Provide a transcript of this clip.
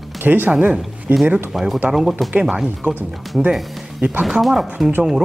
게이샤는 이네르토 말고 다른 것도 꽤 많이 있거든요. 근데 이 파카마라 품종으로